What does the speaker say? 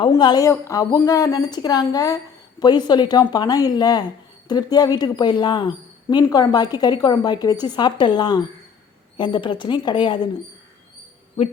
அவங்க நினச்சிக்கிறாங்க, பொய் சொல்லிட்டோம், பணம் இல்லை, திருப்தியாக வீட்டுக்கு போயிடலாம், மீன் குழம்பாக்கி கறி குழம்பாக்கி வச்சு சாப்பிட்டுடலாம், எந்த பிரச்சனையும் கிடையாதுன்னு.